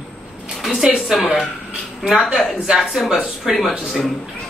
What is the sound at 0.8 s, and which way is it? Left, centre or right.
Speech, centre.